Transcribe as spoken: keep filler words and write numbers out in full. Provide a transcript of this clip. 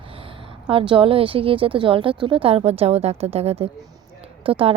আর জলও এসে গিয়েছে, তো জলটা তুলে তারপর যাবো ডাক্তার দেখাতে। তো তার।